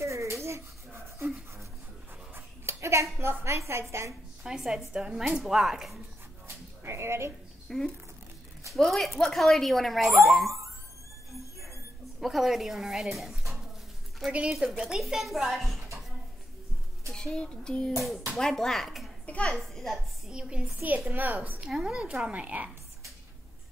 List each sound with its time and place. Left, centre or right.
0.0 s a sound: right
2.3 s a sound: right
4.4 s a woman's voice: centre
6.4 s a sound: right
7.7 s speech: centre
12.2 s speech: centre
14.8 s speech: centre
17.1 s a sound: centre
18.4 s speech: centre
19.2 s a child's voice: left
19.5 s a child's voice: centre
20.2 s a woman's voice: centre
21.1 s a woman's voice: right
21.5 s a woman's voice: centre